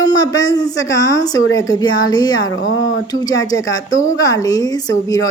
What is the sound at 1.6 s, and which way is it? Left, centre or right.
Speech, centre.